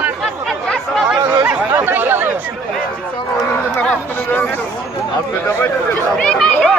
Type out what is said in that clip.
Түспей ме?